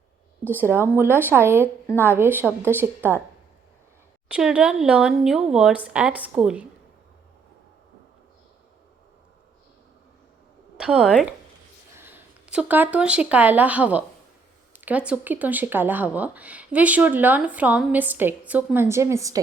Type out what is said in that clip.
दुसरं, मुलं शाळेत नवे शब्द शिकतात. Children learn new words at school. Third, चुकातून शिकायला हवं किंवा चुकीतून शिकायला हवं. We should learn from mistake. चूक म्हणजे मिस्टेक.